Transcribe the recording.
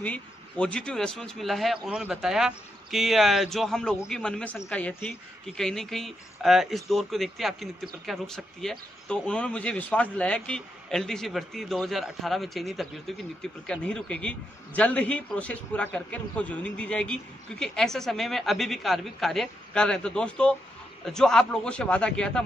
भी positive response मिला है। उन्होंने बताया कि जो हम लोगों की मन में शंका यह थी कि कहीं ना कहीं इस दौर को देखते आपकी नियुक्ति प्रक्रिया रुक सकती है, तो उन्होंने मुझे विश्वास दिलाया कि एलडीसी भर्ती 2018 में चयनित अभ्यर्थियों की नियुक्ति प्रक्रिया नहीं रुकेगी, जल्द ही प्रोसेस पूरा करके उनको ज्वाइनिंग दी जाएगी, क्योंकि ऐसे समय में अभी भी कार्मिक कार्य कर रहे हैं। तो दोस्तों, जो आप लोगों से वादा किया था।